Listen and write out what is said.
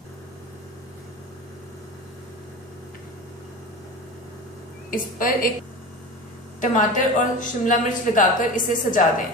इस पर एक टमाटर और शिमला मिर्च लगाकर इसे सजा दें।